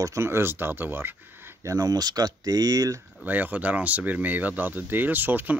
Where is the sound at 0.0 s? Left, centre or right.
Right.